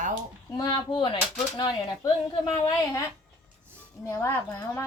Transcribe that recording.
เมื่อพูดหน่อยปึกนอนอยู่นะปึ้งขึ้นมาไว้ฮะ แม่ว่าบ่เฮามา